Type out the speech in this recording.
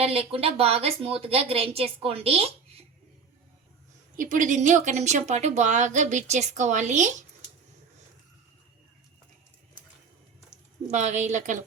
లేకుండా బాగా స్మూత్గా గ్రైండ్ చేసుకోండి. ఇప్పుడు దీన్ని ఒక నిమిషం పాటు బాగా బీట్ చేసుకోవాలి. బాగా ఇలా.